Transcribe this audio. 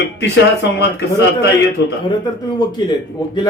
व्यक्तिशः संवाद साधता येत होता. खरं तर तुम्ही वकील आहेत, वकील.